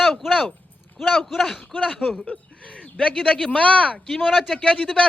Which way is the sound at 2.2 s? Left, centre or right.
Left.